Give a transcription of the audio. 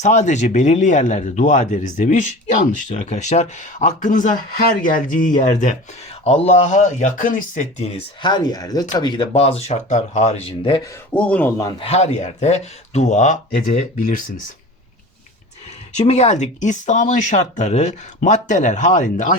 Sadece belirli yerlerde dua ederiz demiş. Yanlıştır arkadaşlar. Aklınıza her geldiği yerde, Allah'a yakın hissettiğiniz her yerde, tabii ki de bazı şartlar haricinde uygun olan her yerde dua edebilirsiniz. Şimdi geldik İslam'ın şartları maddeler halinde.